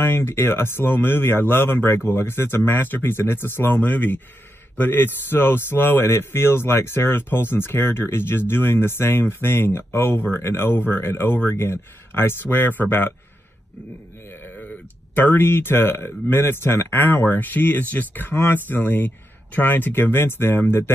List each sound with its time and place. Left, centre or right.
0.0 s a man's voice: left
14.3 s a man's voice: left